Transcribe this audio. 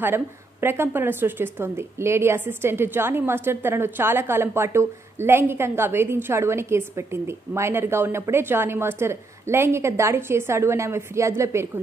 ప్రకంపనలు సృష్టిస్తోంది. Lady assistant Johnny master తనను చాలా కాలం పాటు లైంగికంగా వేధించాడు అని కేసు పెట్టింది. మైనర్గా ఉన్నప్పుడే జానీ మాస్టర్ లైంగిక దాడి చేశాడు అని ఆమె ఫిర్యాదులో పేర్కొంది.